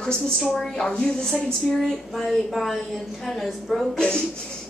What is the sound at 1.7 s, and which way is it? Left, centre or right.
Speech, centre.